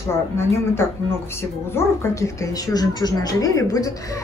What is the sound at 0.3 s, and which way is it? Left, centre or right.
Speech, centre.